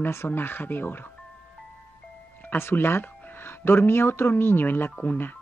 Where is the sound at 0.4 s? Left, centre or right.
Left.